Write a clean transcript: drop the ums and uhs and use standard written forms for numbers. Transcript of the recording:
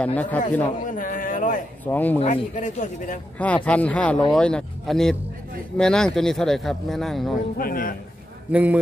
กันนะครับพี่น้อง 25,500 25,500นะ อันนี้แม่นางตัวนี้เท่าไหร่ครับ แม่นางน้อย นี่ หนึ่ง